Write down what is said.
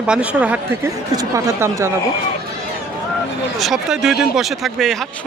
বানেশ্বর হাট থেকে কিছু পাঠার দাম জানাবো। সপ্তাহে 2 দিন বসে থাকবে এই হাট।